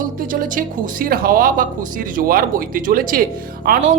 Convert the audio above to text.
চলেছে, খুশির হাওয়া বা খুশির জোয়ার বইতে চলেছে, আনন্দ।